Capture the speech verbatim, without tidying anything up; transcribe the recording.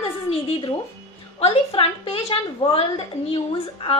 This is Nidhi Dhruv. All the front page and world news. Uh,